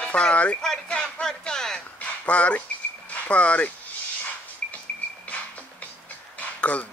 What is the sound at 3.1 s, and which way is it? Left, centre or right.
Speech, left.